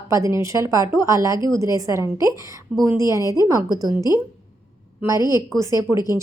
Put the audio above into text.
10 నిమిషాల పాటు అలాగే వదిలేసారంటే బూందీ అనేది మగ్గుతుంది. మరి ఎక్కువసేపు.